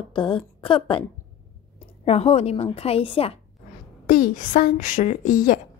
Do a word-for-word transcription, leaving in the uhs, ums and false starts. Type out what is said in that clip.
的课本，然后你们看一下第三十一页。